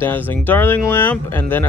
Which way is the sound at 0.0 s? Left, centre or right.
Centre.